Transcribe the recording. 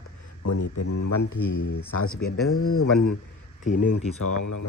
มื้อนี้เป็นวันที่ 31 เด้อ วันที่ 1 ที่ 2 น้